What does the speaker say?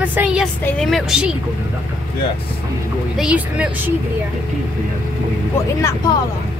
I was saying yesterday they milk sheep. Yes. They used to milk sheep here. What, in that parlour?